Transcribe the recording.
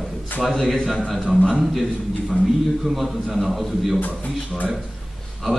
Zwar ist er jetzt ein alter Mann, der sich um die Familie kümmert und seine Autobiografie schreibt, aber